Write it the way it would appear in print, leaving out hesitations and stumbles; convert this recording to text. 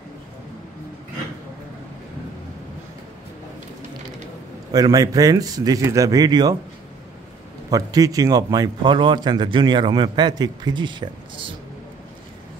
Well, my friends, this is the video for teaching of my followers and the junior homeopathic physicians.